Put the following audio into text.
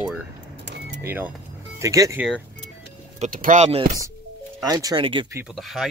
You know, to get here. But the problem is, I'm trying to give people the high.